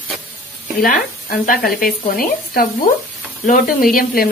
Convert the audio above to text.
ఇలా అంతా కలిపేసుకొని స్టవ్ లో to medium flame.